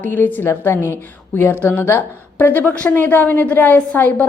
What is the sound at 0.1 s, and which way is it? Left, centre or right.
A woman's voice, left.